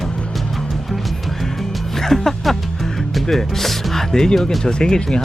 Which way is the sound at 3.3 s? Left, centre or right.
Centre.